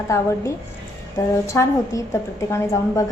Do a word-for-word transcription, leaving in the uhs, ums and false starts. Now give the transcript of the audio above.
आवडली, तर छान होती. तर प्रत्येकाने जाऊन बघा.